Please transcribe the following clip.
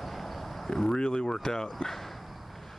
It really worked out.